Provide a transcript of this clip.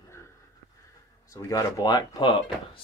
So we got a black pup.